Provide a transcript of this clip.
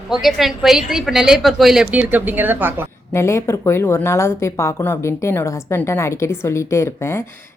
Okay friend, போயிட்டு இப்போ நெல்லையப்பர் கோயில் எப்படி இருக்குது அப்படிங்கிறத பார்க்கலாம். நெல்லையப்பர் கோயில் ஒரு நாளாவது போய் பார்க்கணும் அப்படின்ட்டு என்னோடய ஹஸ்பண்ட்டை நான் அடிக்கடி சொல்லிகிட்டே இருப்பேன்.